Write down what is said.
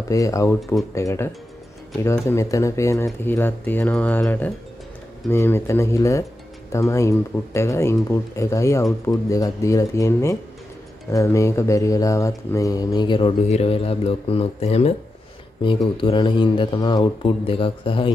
අපේ අවුට්පුට් එකට. ඊට පස්සේ මෙතන පේන ඇති හිලක් තියෙනවා ඔයාලට. මේ මෙතන හිල තමයි ඉන්පුට් එක. ඉන්පුට් එකයි අවුට්පුට් දෙකක් දීලා තියෙන්නේ. මේක බැරි වෙලාවත් මේකේ රොඩු හිර වෙලා බ්ලොක් වුණොත් එහෙම මේක උතුරන හින්දා තමයි අවුට්පුට් දෙකක් සහ.